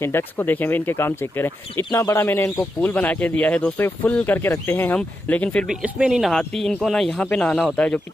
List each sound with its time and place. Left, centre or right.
0.0 s speech: left
2.8 s speech: left
4.9 s speech: centre
5.7 s speech: centre